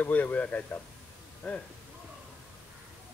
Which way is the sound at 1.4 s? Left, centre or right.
Centre.